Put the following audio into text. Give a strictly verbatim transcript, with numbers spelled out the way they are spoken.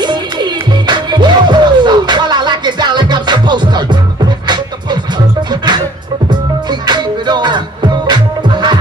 While I lock it down like I'm supposed to. Keep, keep it on.